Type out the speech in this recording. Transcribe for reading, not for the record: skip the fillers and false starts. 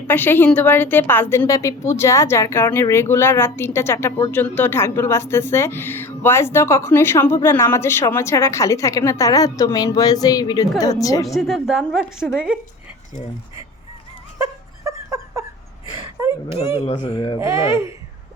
পাশে হিন্দু বাড়িতে 5 দিন ব্যাপী পূজা, যার কারণে রেগুলার রাত 3টা 4টা পর্যন্ত ঢাকঢোল বাজতেছে। ভয়েস দেওয়া কখনোই সম্ভব না, নামাজের সময় ছাড়া খালি থাকে না তারা, তো মেইন ভয়েসেই ভিডিও দিতে হচ্ছে। মসজিদের দান বাক্স দেখি।